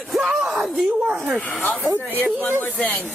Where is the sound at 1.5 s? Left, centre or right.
Left.